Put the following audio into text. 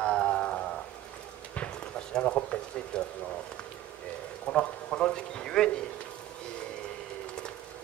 信濃ほっぺについてはこの時期ゆえに。